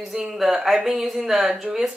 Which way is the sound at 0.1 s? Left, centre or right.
Centre.